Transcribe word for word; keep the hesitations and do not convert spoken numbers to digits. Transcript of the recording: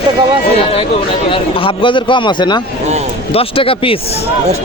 Half গজের কম আছে না? দশ টাকা পিস।